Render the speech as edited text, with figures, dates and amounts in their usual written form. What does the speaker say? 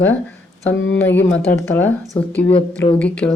ಸಣ್ಣಾಗಿ ಮಾತಾಡ್ತಾಳ. So ಕಿವಿ ಹತ್ರ ಹೋಗಿ.